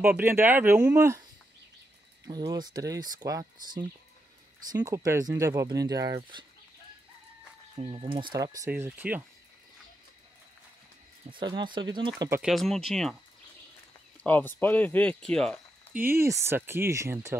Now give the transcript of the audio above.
Abobrinha de árvore, uma, duas, três, quatro, cinco. Cinco pezinhos de abobrinha de árvore. Eu vou mostrar pra vocês aqui, ó. Essa é a nossa vida no campo. Aqui as mudinhas, ó. Ó, vocês podem ver aqui, ó. Isso aqui, gente, ó.